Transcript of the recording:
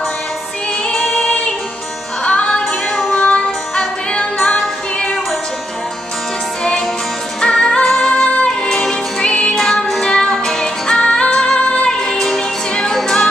And sing all you want. I will not hear what you have to say. 'Cause I need freedom now, and I need to know.